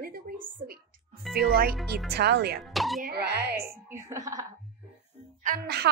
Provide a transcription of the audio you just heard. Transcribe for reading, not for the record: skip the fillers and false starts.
Little bit sweet. Feel like Italian. Yes. Right. And how